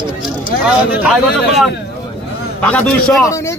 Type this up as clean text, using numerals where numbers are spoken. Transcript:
আয় কত পাকা 200।